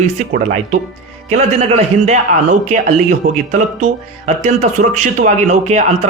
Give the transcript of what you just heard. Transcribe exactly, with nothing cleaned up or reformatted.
ಕಳುಹಿಸಿಕೊಡಲಾಯಿತು. ಕೆಲ ದಿನಗಳ ಹಿಂದೆ ಆ ನೌಕೆ ಅಲ್ಲಿಗೆ ಹೋಗಿ ತಲುಪ್ತು. ಅತ್ಯಂತ ಸುರಕ್ಷಿತವಾಗಿ ನೌಕೆ ಅಂತರ.